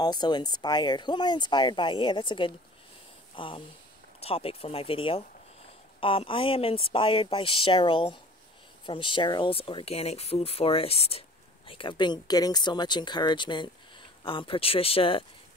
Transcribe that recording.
Also inspired. Who am I inspired by? Yeah, that's a good topic for my video. I am inspired by Cheryl from Cheryl's Organic Food Forest. Like, I've been getting so much encouragement. Patricia.